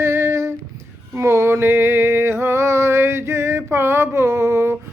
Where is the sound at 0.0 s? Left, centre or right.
Right.